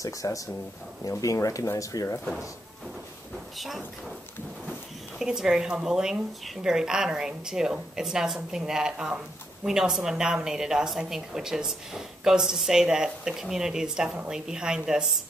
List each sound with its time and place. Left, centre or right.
0.0 s speech: left
3.5 s speech: centre
5.2 s a woman's voice: centre